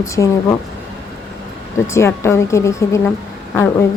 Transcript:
গুছিয়ে নেব। তো চেয়ারটা ওদিকে রেখে দিলাম। আর ওই।